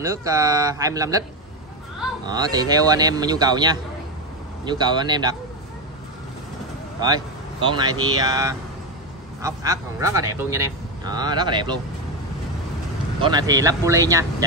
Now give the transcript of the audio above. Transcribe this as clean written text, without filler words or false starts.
Nước 25 lít. Đó, tùy theo anh em nhu cầu nha, nhu cầu anh em đặt. Rồi con này thì ốc ác còn rất là đẹp luôn nha anh em. Đó, rất là đẹp luôn. Con này thì lắp puly nha.